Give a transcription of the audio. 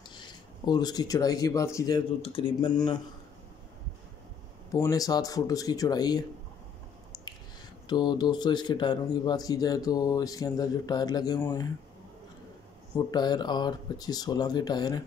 और उसकी चौड़ाई की बात की जाए तो तकरीबन 6.75 फुट उसकी चौड़ाई है। तो दोस्तों इसके टायरों की बात की जाए तो इसके अंदर जो टायर लगे हुए हैं वो टायर 8 25 16 के टायर हैं।